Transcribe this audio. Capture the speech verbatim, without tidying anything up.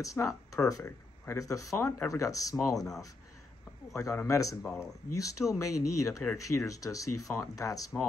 It's not perfect, right? If the font ever got small enough, like on a medicine bottle, you still may need a pair of cheaters to see font that small.